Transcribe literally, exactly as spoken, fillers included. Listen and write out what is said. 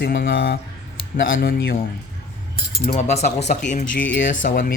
Yung mga na ano nyo. Lumabas ako sa K M G S sa one.